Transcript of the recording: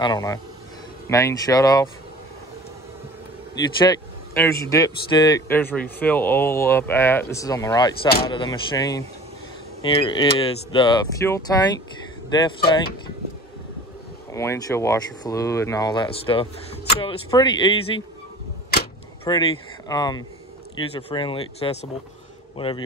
I don't know, main shutoff. You check, there's your dipstick, there's where you fill oil up at. This is on the right side of the machine. Here is the fuel tank, DEF tank, windshield washer fluid and all that stuff. So it's pretty easy, pretty user-friendly, accessible, whatever you